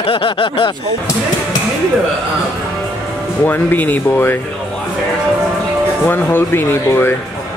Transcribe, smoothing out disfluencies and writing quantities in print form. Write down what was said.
One beanie boy. One whole beanie boy.